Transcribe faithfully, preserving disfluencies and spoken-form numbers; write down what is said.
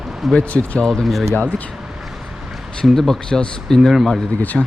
Wetsuit kiraladığım yere geldik. Şimdi bakacağız. İndirim var dedi geçen.